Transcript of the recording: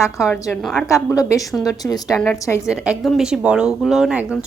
খাওয়ার জন্য। আর কাপগুলো বেশ সুন্দর ছিল, স্ট্যান্ডার্ড সাইজের, একদম বেশি বড়গুলোও না, একদম।